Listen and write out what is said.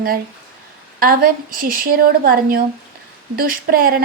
അവൻ ശിഷ്യരോട് പറഞ്ഞു, ദുഷ്പ്രേരണ.